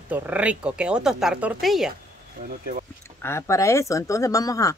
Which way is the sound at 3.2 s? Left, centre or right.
Centre.